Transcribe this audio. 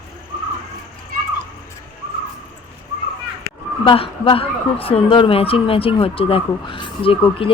বাহ বাহ, খুব সুন্দর ম্যাচিং ম্যাচিং হচ্ছে। দেখো যে কোকিলের।